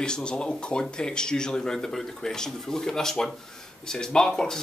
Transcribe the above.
So there's a little context usually round about the question. If we look at this one, it says Mark works as